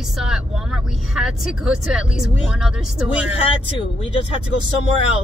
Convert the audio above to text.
We saw at Walmart, we had to go to at least one other store. We had to. We just had to go somewhere else.